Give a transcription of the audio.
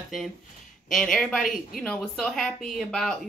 And everybody, you know, was so happy about, you